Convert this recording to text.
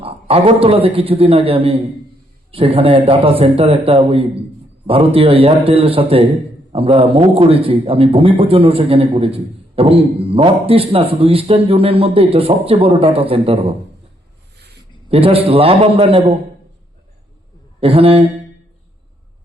আগরতলাতে কিছুদিন আগে আমি সেখানে ডাটা সেন্টার একটা ওই ভারতীয় এয়ারটেলের সাথে আমরা মৌ করেছি, আমি ভূমি পূজনও সেখানে করেছি। এবং নর্থ ইস্ট না, শুধু ইস্টার্ন জোনের মধ্যে এটা সবচেয়ে বড় ডাটা সেন্টার হবে। এটার লাভ আমরা নেব। এখানে।